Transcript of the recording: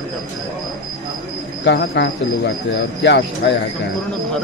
करते हैं। कहाँ कहाँ से लोग आते हैं और क्या आस्था यहाँ का है? संपूर्ण भारत।